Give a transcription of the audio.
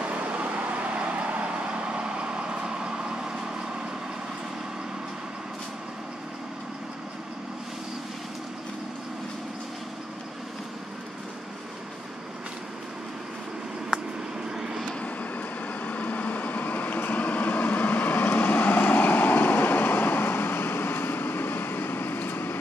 (no speech)